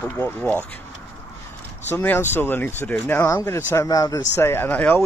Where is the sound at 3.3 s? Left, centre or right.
Left.